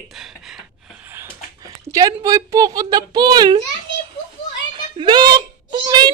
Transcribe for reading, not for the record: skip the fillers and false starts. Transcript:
John Boy poop on the pool. Johnny poo poo in the Look!